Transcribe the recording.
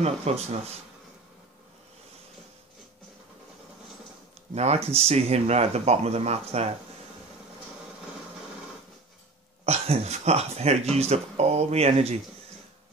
Not close enough. Now I can see him right at the bottom of the map there. I've used up all my energy.